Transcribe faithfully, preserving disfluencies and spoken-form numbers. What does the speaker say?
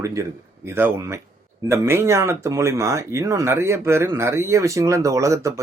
முடிஞ்சிருக்கு. இதுதான் உண்மை. இந்த மெய்ஞானத்து மூலிமா இன்னும் நிறைய பேர் நிறைய விஷயங்களை இந்த உலகத்தை.